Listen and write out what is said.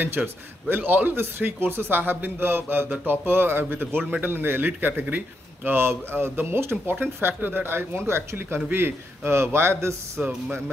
Ventures. Well, all these three courses, I have been the topper with a gold medal in the elite category. The most important factor that I want to actually convey via this